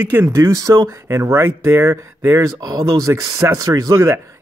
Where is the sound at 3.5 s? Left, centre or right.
Right.